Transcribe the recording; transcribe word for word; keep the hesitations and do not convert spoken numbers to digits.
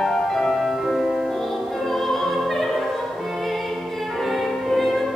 O God,